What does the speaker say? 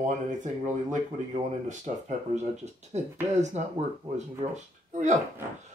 Want anything really liquidy going into stuffed peppers. That just it does not work, boys and girls. Here we go.